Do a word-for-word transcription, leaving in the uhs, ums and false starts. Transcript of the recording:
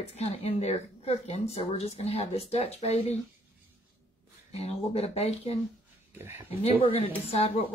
It's kind of in there cooking, so we're just gonna have this Dutch baby and a little bit of bacon, and then we're gonna decide what